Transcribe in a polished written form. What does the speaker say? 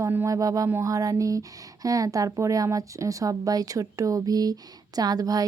তন্ময় বাবা, মহারানী, হ্যাঁ, তারপরে আমার সব্বাই, ছোট্ট অভি, চাঁদ ভাই।